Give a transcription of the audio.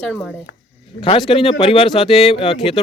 મળે. ખાસ કરીને પરિવાર સાથે ખેતર.